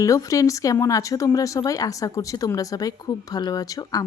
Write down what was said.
Hello friends, কেমন আছো তোমরা সবাই? আশা করছি তোমরা সবাই খুব ভালো আছো।